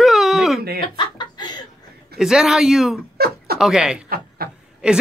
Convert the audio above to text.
Make him dance. Is that how you... Okay. Is